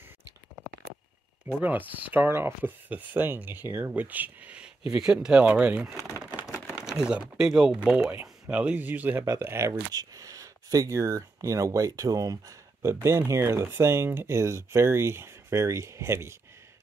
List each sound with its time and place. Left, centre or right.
1.6 s speech: right
2.9 s speech: right
8.1 s speech: right
9.4 s speech: right
9.9 s speech: right
12.8 s speech: right